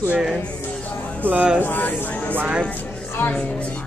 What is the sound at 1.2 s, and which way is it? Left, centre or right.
Speech, right.